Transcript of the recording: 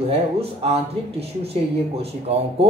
है, उस आंतरिक टिश्यू से ये कोशिकाओं को।